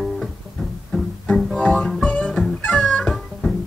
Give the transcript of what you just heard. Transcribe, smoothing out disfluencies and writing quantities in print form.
(no speech)